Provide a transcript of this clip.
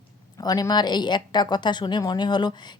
অনিমার এই একটা কথা শুনে মনে হলো।